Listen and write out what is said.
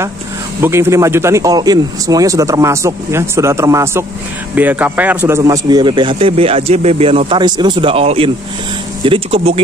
Booking fee 5 juta ini all in, semuanya sudah termasuk ya, sudah termasuk biaya KPR, sudah termasuk biaya BPHTB, AJB, biaya notaris, itu sudah all in. Jadi cukup booking.